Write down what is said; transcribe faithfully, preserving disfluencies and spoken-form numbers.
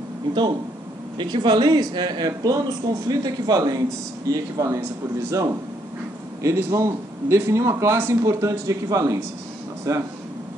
Então, equivalência, é, é, planos conflito equivalentes e equivalência por visão, eles vão definir uma classe importante de equivalências, tá certo?